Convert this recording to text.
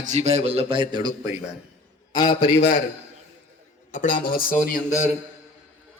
નાગજીભાઈ વલ્લભભાઈ ધડુક પરિવાર. આ પરિવાર આપણા મહોત્સવની અંદર.